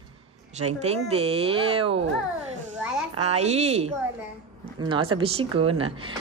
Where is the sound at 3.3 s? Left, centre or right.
Right.